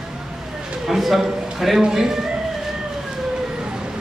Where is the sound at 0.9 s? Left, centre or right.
Centre.